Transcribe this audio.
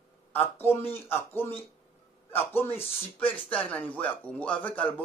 Akomi superstar na niveau ya Congo avec album.